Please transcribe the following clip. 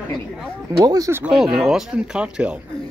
What was this called? An Austin cocktail.